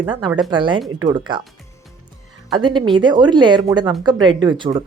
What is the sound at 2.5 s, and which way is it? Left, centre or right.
A woman's voice, centre.